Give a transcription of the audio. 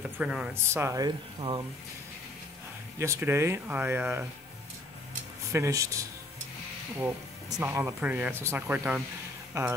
The printer on its side. Yesterday I finished, well, it's not on the printer yet, so it's not quite done.